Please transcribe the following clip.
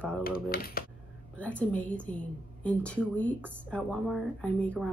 Out a little bit. But that's amazing. In 2 weeks at Walmart, I make around